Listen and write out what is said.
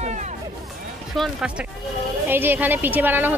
শোন 5 টাকা। এই যে এখানে পিঠে বানানো।